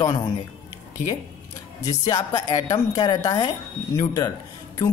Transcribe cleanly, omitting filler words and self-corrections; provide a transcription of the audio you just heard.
होंगे, ठीक है, जिससे आपका एटम क्या रहता है, न्यूट्रल।